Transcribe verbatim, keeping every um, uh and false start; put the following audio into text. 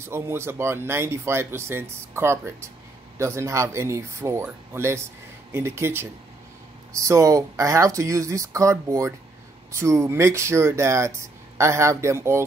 Almost about ninety-five percent carpet, doesn't have any floor unless in the kitchen. So I have to use this cardboard to make sure that I have them all.